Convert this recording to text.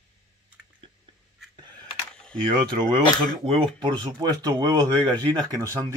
Y otro huevo, son huevos, por supuesto, huevos de gallinas que nos han